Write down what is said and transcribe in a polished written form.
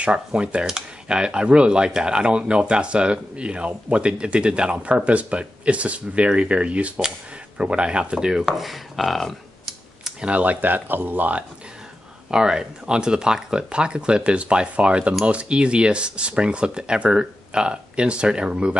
Sharp point there. I really like that. I don't know if that's a, you know, what they, if they did that on purpose, but it's just very, very useful for what I have to do. And I like that a lot. All right, onto the PocketClip. PocketClip is by far the most easiest spring clip to ever insert and remove.